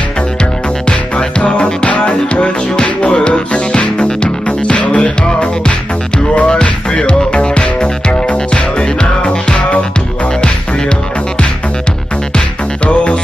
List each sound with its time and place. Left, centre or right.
1.4 s music: left
12.8 s music: left